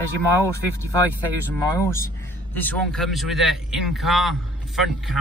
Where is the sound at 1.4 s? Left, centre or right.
Centre.